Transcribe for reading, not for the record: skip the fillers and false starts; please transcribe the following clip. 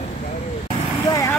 ఇదో.